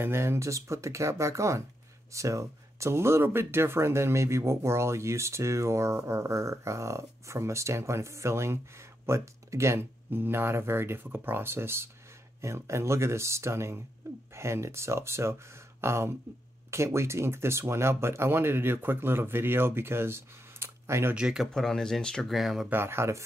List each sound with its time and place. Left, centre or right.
0.0 s speech: right
21.1 s speech: centre
21.5 s speech: centre
22.7 s speech: right